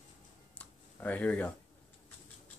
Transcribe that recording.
Alright, here we go.